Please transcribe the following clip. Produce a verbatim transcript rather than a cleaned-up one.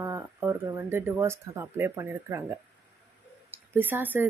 அவர்கள் வந்து டிவோர்ஸ்க்காக அப்ளை பண்ணியிருக்கிறாங்க. பிசாசு.